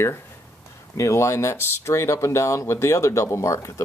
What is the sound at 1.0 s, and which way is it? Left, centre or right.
Speech, left.